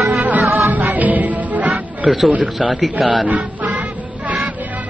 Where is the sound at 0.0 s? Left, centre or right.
Right.